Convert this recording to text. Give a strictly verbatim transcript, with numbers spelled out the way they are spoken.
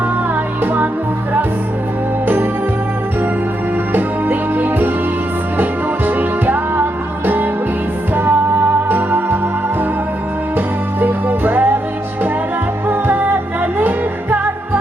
Найману красу, дикий ліс, квітучий яблуневий сад, тиху велич переплетених Карпат.